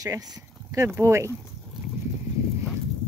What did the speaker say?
Good boy.